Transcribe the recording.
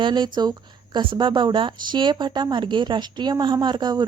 कार्यालय चौक, कसबा बावडा, शियेफाटा मार्गे राष्ट्रीय महामार्गावरून.